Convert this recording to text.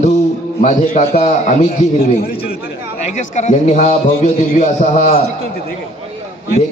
बंधू, माझे काका अमितजी हिरवे यांनी हा भव्य दिव्य असा हा.